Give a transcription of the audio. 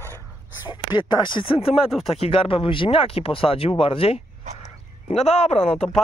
Z 15 cm taki garbek by ziemniaki posadził bardziej. No dobra, no to.